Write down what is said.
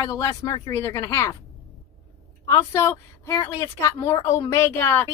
the less mercury they're going to have. Also, apparently it's got more omega.